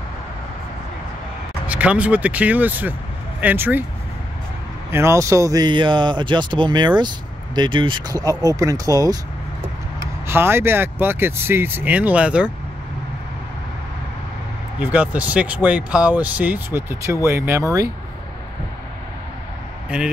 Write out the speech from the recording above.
This comes with the keyless entry and also the adjustable mirrors. They do open and close. High back bucket seats in leather. You've got the six-way power seats with the two-way memory. And it